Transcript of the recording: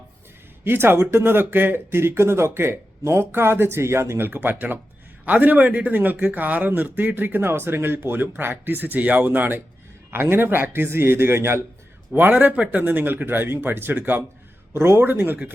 ഈ ചവിട്ടുന്നതൊക്കെ തിരിക്കുന്നതൊക്കെ നോക്കാതെ ചെയ്യാൻ നിങ്ങൾക്ക് പറ്റണം. അതിനു വേണ്ടിയിട്ട് നിങ്ങൾക്ക് കാറ് നിർത്തിയിട്ടിരിക്കുന്ന അവസരങ്ങളിൽ പോലും പ്രാക്ടീസ് ചെയ്യാവുന്നതാണ്. അങ്ങനെ പ്രാക്ടീസ് ചെയ്ത് കഴിഞ്ഞാൽ വളരെ പെട്ടെന്ന് നിങ്ങൾക്ക് ഡ്രൈവിംഗ് പഠിച്ചെടുക്കാം. റോഡ് നിങ്ങൾക്ക്.